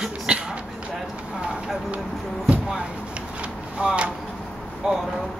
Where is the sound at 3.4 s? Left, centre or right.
Right.